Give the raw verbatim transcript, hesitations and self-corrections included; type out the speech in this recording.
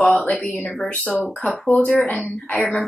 Bought like a universal cup holder, and I remember